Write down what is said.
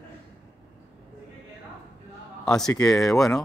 Así que bueno.